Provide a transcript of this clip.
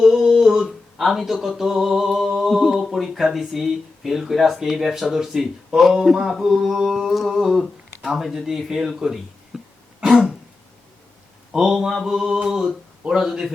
আমি তো কত পরীক্ষা দিছি, ফেল করে আজকে এই ব্যবসা ধরছি। ও মাবুদ, আমি যদি ফেল করি, ও মাবুদ, ওরা যদি।